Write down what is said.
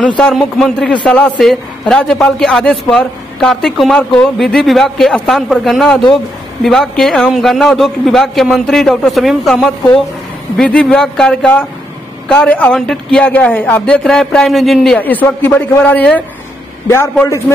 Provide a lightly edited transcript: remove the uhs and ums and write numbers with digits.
अनुसार मुख्यमंत्री की सलाह से राज्यपाल के आदेश पर कार्तिक कुमार को विधि विभाग के स्थान पर गन्ना उद्योग विभाग के एवं गन्ना उद्योग विभाग के मंत्री डॉक्टर शमीम अहमद को विधि विभाग कार्य का कार्य आवंटित किया गया है। आप देख रहे हैं प्राइम न्यूज इंडिया। इस वक्त की बड़ी खबर आ रही है बिहार पॉलिटिक्स में।